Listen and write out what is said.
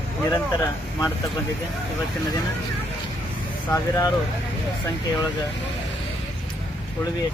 ನಿರಂತರ ಮಾಡ್ತಾ ಬಂದಿದೆ. ಇವತ್ತಿನ ದಿನ ಸಾವಿರಾರು ಸಂಖ್ಯೆಯೊಳಗೆ ಉಳವಿ.